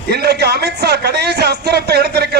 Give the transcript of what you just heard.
இன்றைக்கு அமித்ஷா கடைசி அஸ்திரத்தை எடுத்திருக்கிறார்.